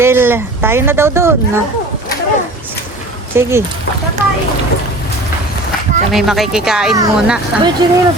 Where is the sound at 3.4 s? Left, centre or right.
Centre.